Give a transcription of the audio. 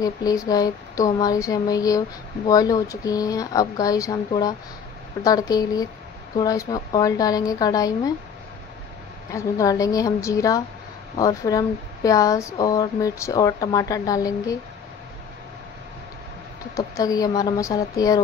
Please guys. तो हमारी सेवई ये बॉईल हो चुकी हैं। अब गाइस हम थोड़ा तड़के के लिए थोड़ा इसमें ऑयल डालेंगे कढ़ाई में। इसमें डालेंगे हम जीरा और फिर हम प्याज और मिर्च और टमाटर डालेंगे। तो तब तक ये हमारा मसाला तैयार।